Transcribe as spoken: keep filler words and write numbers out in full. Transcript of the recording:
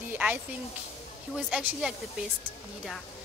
I think he was actually like the best leader.